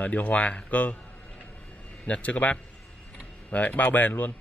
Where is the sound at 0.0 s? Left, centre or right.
Left.